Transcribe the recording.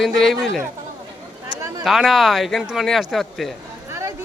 কিন্তু এই বুঝলে তা না, এখানে তোমার নিয়ে আসতে পারতে।